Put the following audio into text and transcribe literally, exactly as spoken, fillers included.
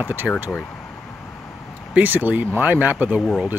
The territory. Basically, my map of the world is